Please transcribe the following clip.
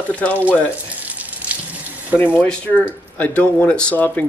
The towel wet. Plenty of moisture. I don't want it sopping